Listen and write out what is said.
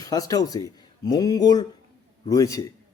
First হাউসে মঙ্গল রয়েছে।